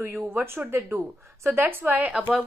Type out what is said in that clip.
To you, what should they do? So that's why a